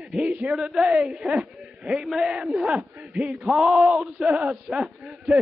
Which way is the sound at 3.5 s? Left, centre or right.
Centre.